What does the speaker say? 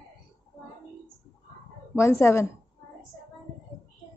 17. 17.